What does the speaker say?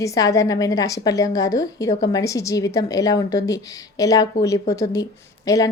ఇది సాధారణమైన రాశి ఫలం కాదు. ఇది ఒక మనిషి జీవితం ఎలా ఉంటుంది, ఎలా కూలిపోతుంది, ఎలా.